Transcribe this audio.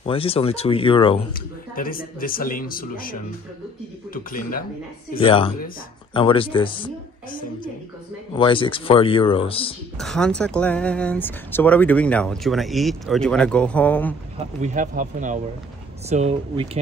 Why is this only €2? That is the saline solution to clean them. Is that what it is? And what is this? Same thing. Why is it €4? Contact lens. So what are we doing now? Do you want to eat or do you want to go home? We have half an hour, so we can.